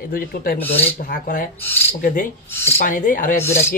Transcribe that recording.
এই দুই টোটা এমনি ধরে একটু হা করায় ওকে দেই, পানি দেই, আরো এক দুইটা।